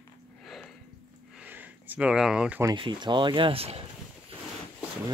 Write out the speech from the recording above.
It's about, I don't know, 20 feet tall, I guess.